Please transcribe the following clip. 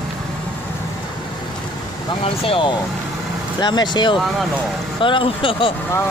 Mangan sio. Lames sio. Mangan, oh. Orang.